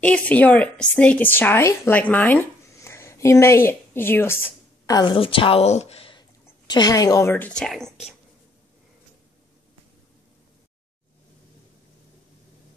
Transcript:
If your snake is shy, like mine, you may use a little towel to hang over the tank.